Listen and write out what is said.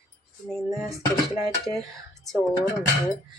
പിന്നെ ഇന്ന് സ്പെഷ്യലായിട്ട് ചോറുണ്ട്.